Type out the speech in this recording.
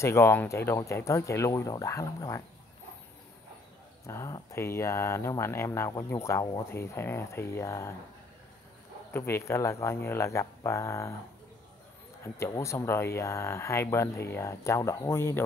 Sài Gòn chạy đồ chạy tới chạy lui đồ đã lắm các bạn. Đó thì nếu mà anh em nào có nhu cầu thì cái việc đó là coi như là gặp anh chủ xong rồi hai bên thì trao đổi.